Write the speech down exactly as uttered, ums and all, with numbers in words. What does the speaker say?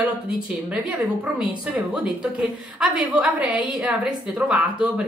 L'otto dicembre vi avevo promesso e vi avevo detto che avevo, avrei, avreste trovato,